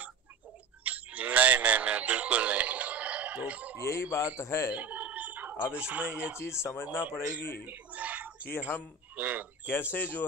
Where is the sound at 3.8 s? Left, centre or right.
Left.